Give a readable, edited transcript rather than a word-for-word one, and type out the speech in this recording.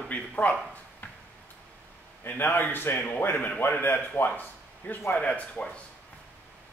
Would be the product. And now you're saying, well, wait a minute, why did it add twice? Here's why it adds twice.